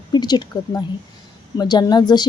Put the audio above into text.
पीठ चिटकत नाही. मग ज्यांना जशी.